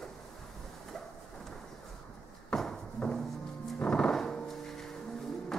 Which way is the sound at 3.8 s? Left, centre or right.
Centre.